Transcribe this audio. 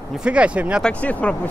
Нифига себе, меня таксист пропустил.